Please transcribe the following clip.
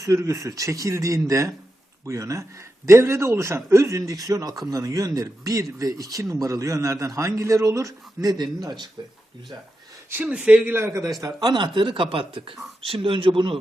Sürgüsü çekildiğinde bu yöne devrede oluşan öz indüksiyon akımlarının yönleri 1 ve 2 numaralı yönlerden hangileri olur? Nedenini açıklayın. Güzel. Şimdi sevgili arkadaşlar, anahtarı kapattık. Şimdi önce bunu